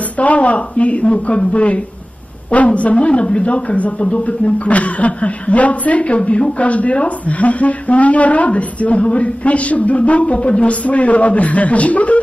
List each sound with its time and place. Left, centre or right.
0.2 s a woman's voice: left